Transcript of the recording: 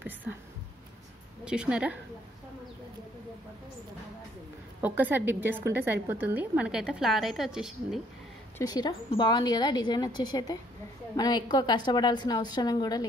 చూపిస్తాం. చూసినారా, ఒక్కసారి డిప్ చేసుకుంటే సరిపోతుంది. మనకైతే ఫ్లవర్ అయితే వచ్చేసింది. చూసిరా, బాగుంది కదా డిజైన్ వచ్చేసి అయితే. మనం ఎక్కువ కష్టపడాల్సిన అవసరం కూడా లేదు.